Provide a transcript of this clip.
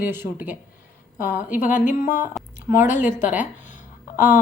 ಶೂಟ್ಗೆ. ಇವಾಗ ನಿಮ್ಮ ಮಾಡೆಲ್ ಇರ್ತಾರೆ.